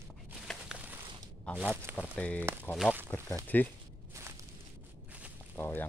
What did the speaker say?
alat seperti golok, gergaji, atau yang